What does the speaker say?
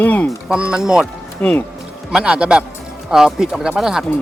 มันหมด มันอาจจะแบบผิดออกจากมาตรฐาน